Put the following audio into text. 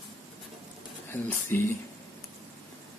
LC.